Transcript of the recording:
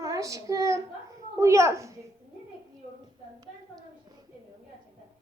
Aşkım uyan.